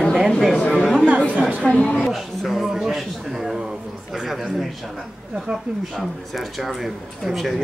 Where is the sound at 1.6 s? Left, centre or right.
Left.